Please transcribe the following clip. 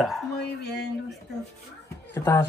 Muy bien, ¿usted? ¿Qué tal?